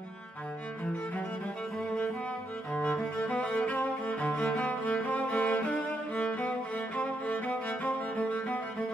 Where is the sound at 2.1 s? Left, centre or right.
Left.